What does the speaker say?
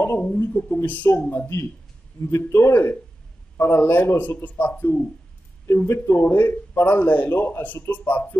Unico come somma di un vettore parallelo al sottospazio U e un vettore parallelo al sottospazio.